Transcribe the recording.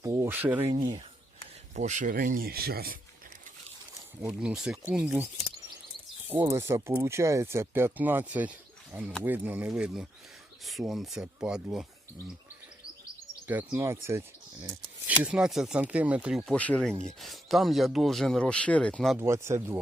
По ширині. По ширині. Зараз. Одну секунду. Колеса получается 15. А ну, видно, не видно. Сонце падло. 15, 16 сантиметрів по ширині. Там я должен розширити на 22.